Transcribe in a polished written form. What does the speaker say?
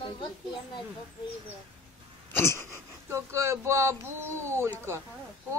Вот я на. Какая бабулька.